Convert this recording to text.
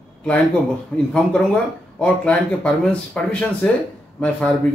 Client को inform करूंगा और क्लाइंट के परमिशन से मैं फायर ब्रिगेड।